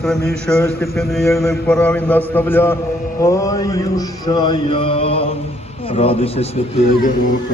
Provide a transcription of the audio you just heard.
Хранившая степенную явной пора наставляющая. Радуйся, святые.